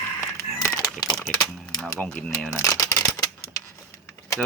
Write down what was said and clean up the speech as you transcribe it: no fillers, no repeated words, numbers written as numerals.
เก็บเก็บเราต้องกินแนวนั้น